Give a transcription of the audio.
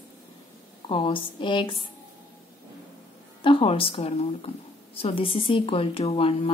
Cos x the whole square എന്ന് കൊടുക്കുന്നു. So this is equal to 1.